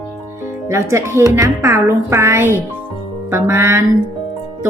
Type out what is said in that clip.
เราจะเทน้ำเปล่าลงไป ประมาณ